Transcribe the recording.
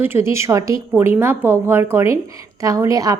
যদি সঠিক পরিমাপ ব্যবহার করেন তাহলে।